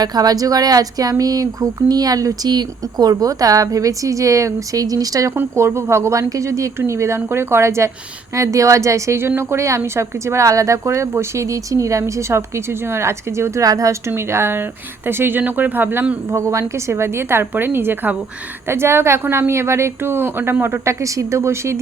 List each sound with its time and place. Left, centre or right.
0.0 s a woman's voice: right
5.3 s a woman's voice: right
14.1 s speech: right
16.3 s a woman's voice: right
21.0 s a woman's voice: right